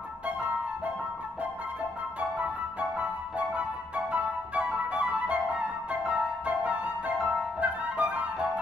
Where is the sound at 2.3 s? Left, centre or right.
Right.